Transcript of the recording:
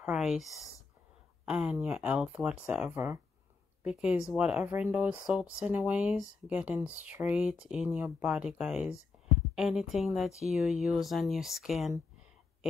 Price and your health whatsoever, because whatever in those soaps anyways getting straight in your body, guys. Anything that you use on your skin,